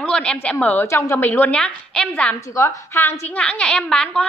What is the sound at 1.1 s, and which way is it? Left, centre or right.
Speech, left.